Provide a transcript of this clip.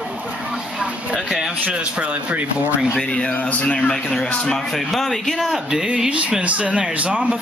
Okay, I'm sure that's probably a pretty boring video. I was in there making the rest of my food. Bobby, get up, dude. You just been sitting there zombie.